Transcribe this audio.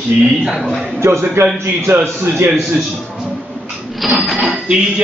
题就是根据这四件事情，第一件。